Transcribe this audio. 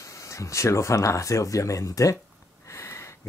Incelofanate ovviamente.